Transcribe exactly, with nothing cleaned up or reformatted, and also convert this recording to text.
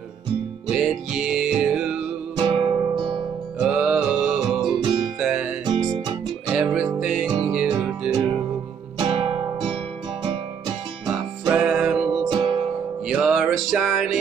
With you. Oh, thanks for everything you do. My friend, you're a shining.